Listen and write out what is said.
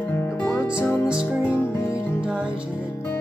The words on the screen read indicted.